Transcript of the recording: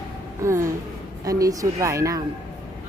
เอออันนี้ชุดว่ายน้ำ